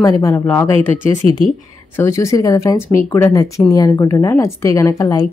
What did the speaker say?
మరి మన వ్లాగ్ అయితే వచ్చేసి ఇది. సో చూసారు కదా ఫ్రెండ్స్, మీకు కూడా నచ్చింది అనుకుంటున్నా. నచ్చితే కనుక లైక్.